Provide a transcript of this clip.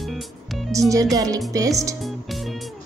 ginger garlic paste.